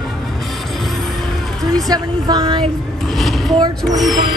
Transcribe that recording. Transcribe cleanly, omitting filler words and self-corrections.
375, 425.